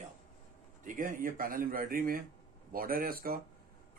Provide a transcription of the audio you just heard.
ठीक है, ये पैनल एम्ब्रॉयडरी में है, बॉर्डर है इसका।